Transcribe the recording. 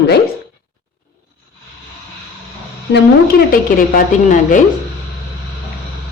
Guys. இந்த மூக்கிரட்டை கீரை பார்த்தீங்கன்னா கைஸ்,